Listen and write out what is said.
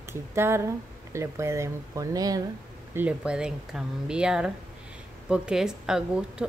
Quitar, le pueden poner, le pueden cambiar, porque es a gusto.